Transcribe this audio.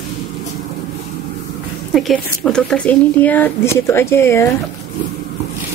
Oke, untuk tas ini dia di situ aja ya.